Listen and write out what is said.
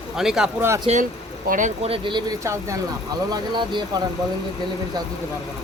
অনেক আপুরা আছেন অর্ডার করে ডেলিভারি চার্জ দেন না, ভালো লাগে না দিয়ে পাঠান, বলেন যে ডেলিভারি চার্জ দিতে পারবো না।